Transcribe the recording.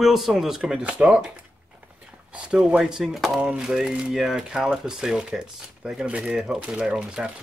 Wheel cylinders come into stock. Still waiting on the caliper seal kits. They're going to be here hopefully later on this afternoon.